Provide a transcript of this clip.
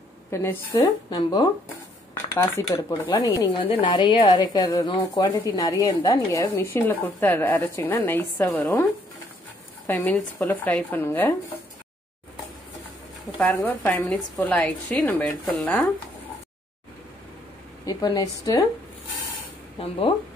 இப்போ நெக்ஸ்ட்டு நம்ம பாசிப்பருப்பு போட்டுக்கலாம். நீங்கள் வந்து நிறைய அரைக்கிறதும் குவான்டிட்டி நிறைய இருந்தால் நீங்கள் மிஷினில் கொடுத்து அரைச்சிங்கன்னா நைஸாக வரும். 5 மினிட்ஸ் போல் ஃப்ரை பண்ணுங்கள். இப்போ பாருங்கள், ஒரு 5 மினிட்ஸ் போல் ஆயிடுச்சு. நம்ம எடுத்துடலாம். இப்போ நெக்ஸ்ட்டு நம்ம